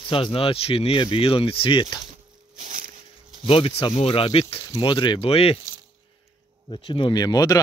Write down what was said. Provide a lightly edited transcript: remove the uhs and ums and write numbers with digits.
Sad znači nije bilo ni cvijeta. Bobica mora biti modre boje, većinom je modra.